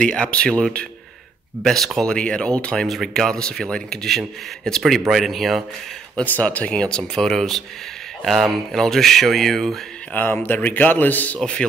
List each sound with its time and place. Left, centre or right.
0.0 s speech: left
2.9 s speech: centre
3.3 s speech: centre
6.2 s speech: left
7.0 s speech: centre
10.1 s speech: left